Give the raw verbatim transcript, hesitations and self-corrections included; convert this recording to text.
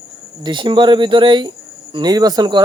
ডিসেম্বরের ভিতরেই নির্বাচন করা।